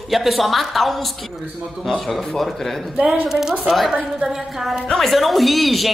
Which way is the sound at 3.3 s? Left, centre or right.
Centre.